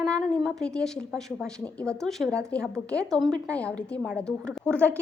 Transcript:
ನಾನು ನಿಮ್ಮ ಪ್ರೀತಿಯ ಶಿಲ್ಪಾ ಶುಭಾಷಿಣಿ. ಇವತ್ತು ಶಿವರಾತ್ರಿ ಹಬ್ಬಕ್ಕೆ ತೊಂಬಿಟ್ಟನ್ನ ಯಾವ ರೀತಿ ಮಾಡೋದು, ಹುರಿದಕ್ಕಿ.